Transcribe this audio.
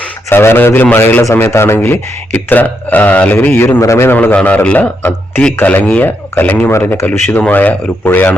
സാധാരണഗതിയിൽ മഴയുള്ള സമയത്താണെങ്കിൽ ഇത്ര അല്ലെങ്കിൽ ഈ ഒരു നിറമേ നമ്മൾ കാണാറില്ല. കലങ്ങി മറിഞ്ഞ കലുഷിതമായ ഒരു പുഴയാണ്.